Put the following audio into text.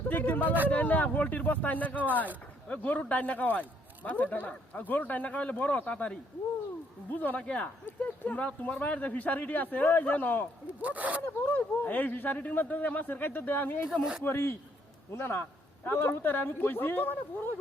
প্রত্যেকদিন বাজার যাই না, পোলট্রির বস্তা আইনা খাওয়াই, ওই গরুর ডাইনা খাওয়াই, মাছের ডানা। আর গরুর ডাইনা খাওয়াইলে বড় তাড়াতাড়ি, বুঝো না কেয়া তোমরা? তোমার বাইরে যে ফিশারিটি আছে, ওই যে ন, এই ফিশারিটির মধ্যে যে মাছের খাদ্য দেয়, আমি এই যে মুখ করি শুনা না, আল্লাহর হুতারে আমি কইছি। বর্তমানে বড়।